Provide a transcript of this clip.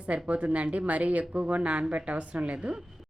సరిపోతుందండి, మరీ ఎక్కువగా నానబెట్ట అవసరం లేదు.